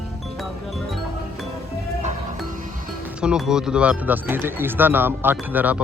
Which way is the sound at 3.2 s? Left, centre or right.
Centre.